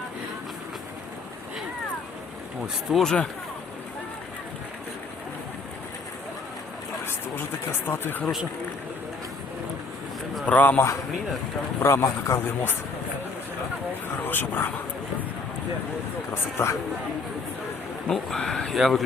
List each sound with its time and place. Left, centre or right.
2.9 s speech: centre
7.0 s speech: left
10.4 s speech: left
14.3 s speech: left
16.3 s speech: left
18.1 s speech: centre